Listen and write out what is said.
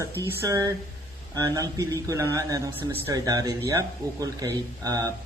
Sa teaser ng pelikula nga na si Mr. Darryl Yap ukol kay